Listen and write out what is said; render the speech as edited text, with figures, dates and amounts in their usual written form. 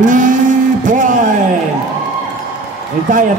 3 point. Entire.